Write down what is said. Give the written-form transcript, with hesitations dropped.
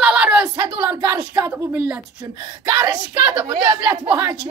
Analar ölsə də olar, qarışqadır bu millət üçün. Qarışqadır bu dövlət, bu hakimiyyət.